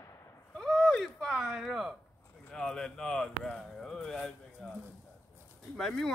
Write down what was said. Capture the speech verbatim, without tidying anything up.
Oh, you fired up. Making all that noise, right? Oh, I making all that noise. You made me.